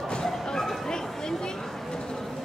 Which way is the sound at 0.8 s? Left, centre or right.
Left.